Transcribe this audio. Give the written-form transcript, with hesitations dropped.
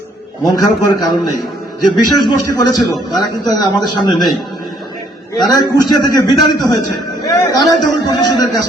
মন খারাপ করার কারণ নেই। যে বিশেষ গোষ্ঠী করেছিল তারা কিন্তু আজ আমাদের সামনে নেই, তারাই কুষ্টিয়া থেকে বিতাড়িত হয়েছে। তারাই তখন প্রশাসনের কাছে।